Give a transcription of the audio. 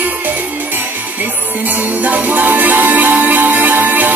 Listen to the world.